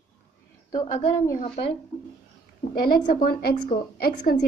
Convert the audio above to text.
तो अगर हम यहाँ पर del x upon x को x consider.